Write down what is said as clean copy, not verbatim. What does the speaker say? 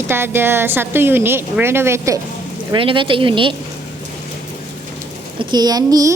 Kita ada satu unit renovated unit. Okey, yang ni.